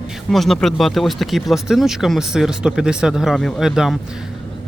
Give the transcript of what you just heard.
Можна придбати ось такий пластиночками сир 150 грамів Едам.